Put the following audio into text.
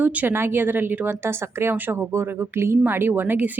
ಚೆನ್ನಾಗಿ ಅದರಲ್ಲಿರುವಂಥ ಸಕ್ಕರೆ ಅಂಶ ಹೋಗೋವರೆಗೂ ಕ್ಲೀನ್ ಮಾಡಿ ಒಣಗಿಸಿ.